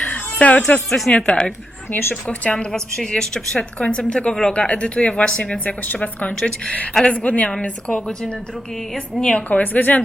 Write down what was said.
Cały czas coś nie tak. Nie szybko chciałam do Was przyjść jeszcze przed końcem tego vloga. Edytuję właśnie, więc jakoś trzeba skończyć. Ale zgłodniałam, jest około godziny drugiej, jest nie około, jest godzina.